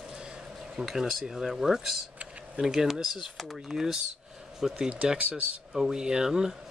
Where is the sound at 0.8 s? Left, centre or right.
Centre.